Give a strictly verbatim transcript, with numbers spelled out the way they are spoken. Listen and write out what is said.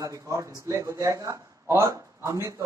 Record display हो जाएगा और अमित।